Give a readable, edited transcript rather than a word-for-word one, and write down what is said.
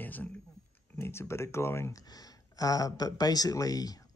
Needs a bit of gluing, but basically